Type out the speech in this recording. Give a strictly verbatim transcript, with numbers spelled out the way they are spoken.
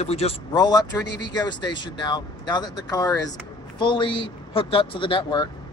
If we just roll up to an E V Go station now, now that the car is fully hooked up to the network,